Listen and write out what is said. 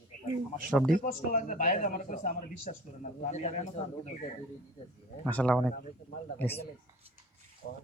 সবটি। কষ্ট লাগছে বাইরে আমার কাছে আমার বিশ্বাস করে না, আমি আর এন। মাশাআল্লাহ অনেক।